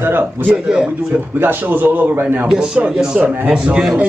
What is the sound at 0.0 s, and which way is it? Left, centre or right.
A man's voice, right.